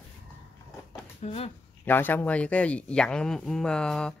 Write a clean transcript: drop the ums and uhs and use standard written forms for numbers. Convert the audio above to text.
Ừ. Rồi xong rồi cái dặn.